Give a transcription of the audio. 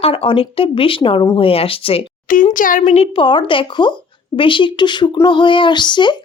আর অনেকটা বেশ নরম হয়ে আসছে। 3-4 মিনিট পর দেখো বেশি একটু শুকনো হয়ে আসছে।